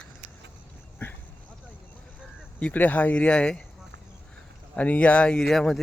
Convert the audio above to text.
इकडे हा एरिया आहे आणि या एरियामध्ये.